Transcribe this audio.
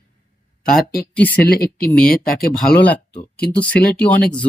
তার একটি ছেলে একটি মেয়ে তাকে ভালো লাগতো, কিন্তু ছেলেটি অনেক।